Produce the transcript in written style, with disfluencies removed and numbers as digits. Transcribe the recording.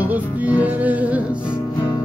Ojos tienes.